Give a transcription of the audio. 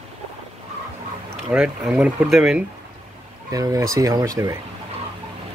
Alright, I'm going to put them in, then we're going to see how much they weigh.